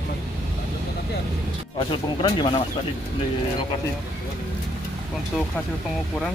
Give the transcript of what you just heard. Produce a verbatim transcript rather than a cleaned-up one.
Hasil pengukuran gimana, Mas, tadi di lokasi? Untuk hasil pengukuran.